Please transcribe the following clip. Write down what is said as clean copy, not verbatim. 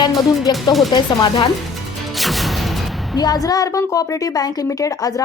मधून व्यक्त होतंय समाधान. The Ajara Urban Cooperative Bank Limited, Ajara.